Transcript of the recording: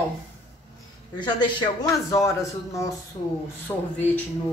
Eu já deixei algumas horas o nosso sorvete no